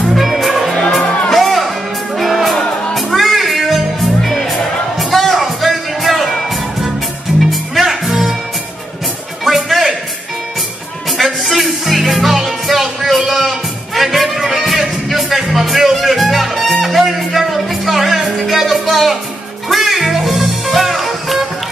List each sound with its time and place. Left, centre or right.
0.1 s music: centre
2.5 s music: centre
3.2 s music: centre
7.8 s music: centre
9.4 s music: centre
11.1 s music: centre